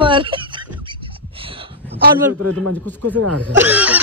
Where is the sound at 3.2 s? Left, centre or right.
Right.